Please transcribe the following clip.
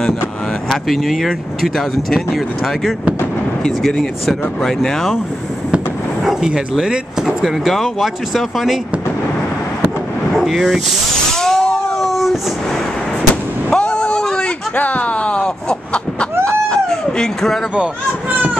And Happy New Year, 2010, Year of the Tiger. He's getting it set up right now. He has lit it. It's gonna go. Watch yourself, honey. Here it goes. Holy cow! Incredible.